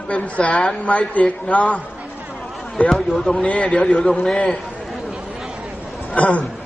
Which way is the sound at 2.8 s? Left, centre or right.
Centre.